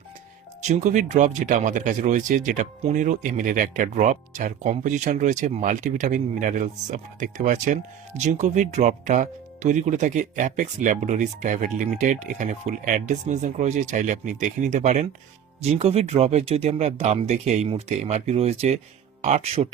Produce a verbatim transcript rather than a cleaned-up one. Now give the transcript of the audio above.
Zincovit drop যেটা আমাদের কাছে রয়েছে, যেটা পনেরো এমএল এর একটা ড্রপ, যার কম্পোজিশন রয়েছে মাল্টিভিটামিন মিনারেলস, আপনারা দেখতে পাচ্ছেন। জিঙ্কোভিট ড্রপটা তৈরি করে থাকে apex laboratories private limited. এখানে full address mention করা হয়েছে, চাইলে আপনি দেখে নিতে পারেন। জিঙ্কোভিট ড্রপের যদি আমরা দাম দেখি, এই মুহূর্তে এমআরপি রয়েছে আটষট্টি।